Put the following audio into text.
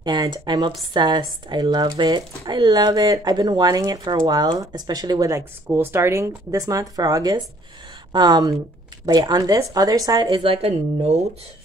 And I'm obsessed. I love it. I love it. I've been wanting it for a while, especially with like school starting this month for August. But yeah, on this other side is like a note.